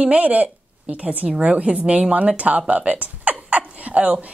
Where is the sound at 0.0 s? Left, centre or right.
Right.